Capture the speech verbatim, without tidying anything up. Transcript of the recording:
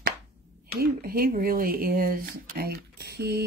He, he really is a key.